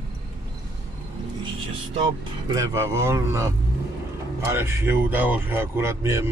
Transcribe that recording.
Iście stop, lewa wolna, ale się udało, że akurat miałem.